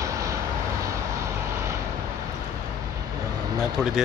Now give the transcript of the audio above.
मैं थोड़ी देर।